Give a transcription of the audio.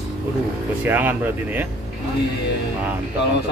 Waduh, kesiangan berarti ini ya. Iya. Mantap. Kalau.